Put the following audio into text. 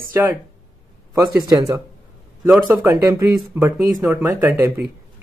Start. First stanza. Lots of contemporaries, but me is not my contemporary.